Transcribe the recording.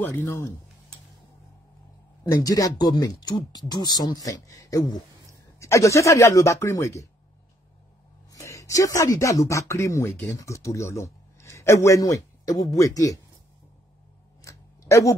Buhari náà ni. Nigeria government to do something. Ẹ wò, ẹjọ, ṣé Farida ló bá cream ẹ̀gẹ́? Ṣé Farida ló bá cream ẹ̀gẹ́? Torí Ọlọ́run, ẹ wo ẹnu ẹ, ẹ wo bu ẹ̀tẹ́ ẹ, ẹ wo.